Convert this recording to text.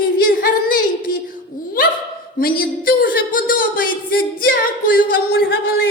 Він гарненький. Ваф! Мені дуже подобається. Дякую вам, Ольга Валеріївна.